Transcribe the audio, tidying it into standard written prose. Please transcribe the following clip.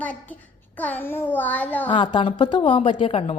ആ തണുപ്പത്ത് പോകാൻ പറ്റിയ കണ്ണുമാല.